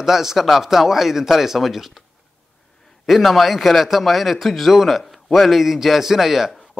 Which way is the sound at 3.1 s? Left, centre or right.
Centre.